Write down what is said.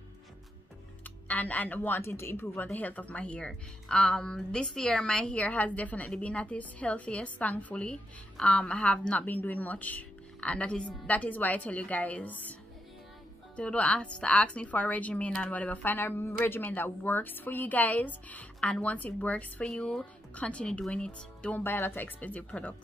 And wanting to improve on the health of my hair. This year my hair has definitely been at its healthiest, thankfully. I have not been doing much, and that is why I tell you guys, don't ask me for a regimen and whatever. Find a regimen that works for you guys, and once it works for you, continue doing it. Don't buy a lot of expensive products.